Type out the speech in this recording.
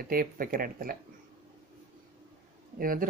Tape வைக்கிற இடத்துல. இது வந்து